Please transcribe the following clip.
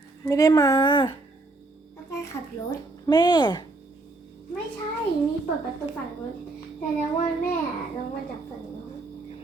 ไม่ได้มา แล้วใครขับรถ แม่ ไม่ใช่ มีเปิดประตูฝั่งนู้นแสดงว่าแม่ลงมาจากฝั่งนู้น